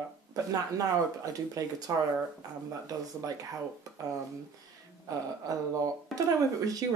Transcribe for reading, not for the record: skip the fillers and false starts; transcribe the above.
But now I do play guitar, that does like help a lot. I don't know if it was you.